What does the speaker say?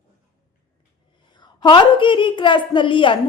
ಹಾರುಗೇರಿ ಕ್ರಾಸ್ನಲ್ಲಿ ಅನ್ನ.